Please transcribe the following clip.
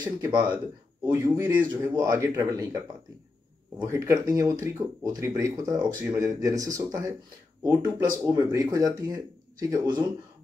के बाद वो यूवी रेज जो है वो आगे ट्रेवल नहीं कर पाती, वो हिट करती है O3 को, O3 break होता है, ऑक्सीजनोजेनेसिस होता है, O2 plus O में ब्रेक हो जाती है, ठीक है, ओजोन।